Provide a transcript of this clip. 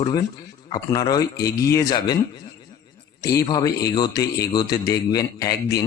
করবেন, আপনারাও এগিয়ে যাবেন। এইভাবে এগোতে এগোতে দেখবেন একদিন।